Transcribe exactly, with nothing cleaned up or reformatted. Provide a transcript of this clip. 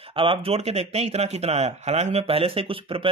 अब आप जोड़ के देखते हैं इतना कितना आया। हालांकि मैं पहले से कुछ प्रिपेयर।